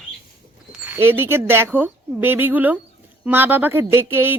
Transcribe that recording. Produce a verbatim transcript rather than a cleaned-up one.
এদিকে দেখো বেবিগুলো মা বাবাকে ডেকেই।